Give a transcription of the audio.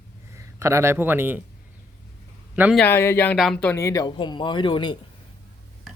ขัดอะไรพวกนี้ น้ำยายางดำตัวนี้เดี๋ยวผมเอาให้ดูนี่